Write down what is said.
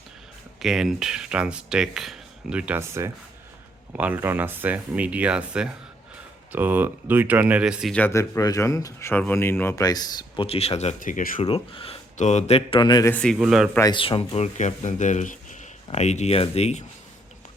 Kent, ট্রান্সটেক দুইটা আছে, ওয়ালটন আছে, মিডিয়া আছে। তো 2 টনের এসি যাদের প্রয়োজন, সর্বনিম্ন প্রাইস 25,000 থেকে শুরু। তো 1.5 টনের এসিগুলোর প্রাইস সম্পর্কে আপনাদের আইডিয়া দিই।